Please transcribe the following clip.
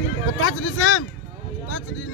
Touch di sem. Touch di.